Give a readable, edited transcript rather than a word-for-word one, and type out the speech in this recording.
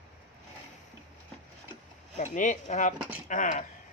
แบบนี้นะครับ